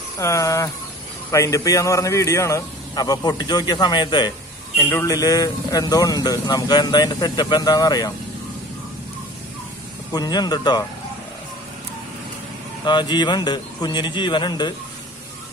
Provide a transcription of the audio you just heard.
Wind up ചെയ്യാന്ന് പറഞ്ഞ video ആണ്. അപ്പൊ പൊട്ടിച്ചു നോക്കിയ സമയത്ത് ഇതിന്റെ ഉള്ളില് എന്തോ ഉണ്ട്. നമുക്ക് എന്താ അതിന്റെ സെറ്റപ്പ് എന്താണെന്ന് അറിയാം. കുഞ്ഞുണ്ട് കേട്ടോ, ജീവനുണ്ട്, കുഞ്ഞിന് ജീവനുണ്ട്.